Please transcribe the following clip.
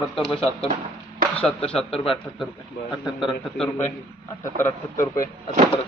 70 रुपये, 76, 76, 76 रुपये, 78 रुपये, 78, 78 रुपये, 78, 78 रुपये, 78.